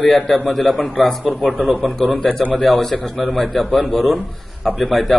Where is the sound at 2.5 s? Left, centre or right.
Centre.